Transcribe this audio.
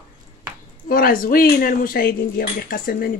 وراه زوينة المشاهدين ديالي قسما.